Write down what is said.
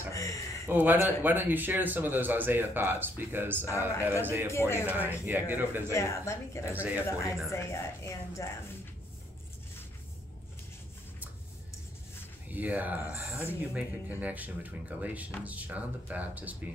Well, why don't you share some of those Isaiah thoughts? Because that Isaiah 49. Yeah, get over to Isaiah. Yeah, let me get over Isaiah to 49. Isaiah and. Yeah, how do you make a connection between Galatians, John the Baptist being